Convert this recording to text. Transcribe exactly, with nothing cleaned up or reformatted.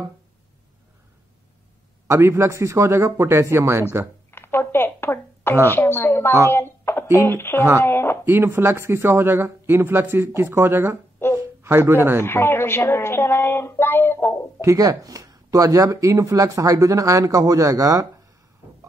अब इफ्लक्स किसका हो जाएगा? पोटेशियम आयन का। हाँ, इन हाँ इनफ्लक्स किसका हो जाएगा? इनफ्लक्स किसका हो जाएगा? हाइड्रोजन आयन का। Hydrogen ion. ठीक है, तो जब influx hydrogen ion का हो जाएगा।